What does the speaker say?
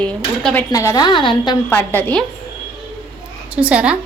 ఉడకబెట్టిన కదా, అదంతా పడ్డది చూసారా.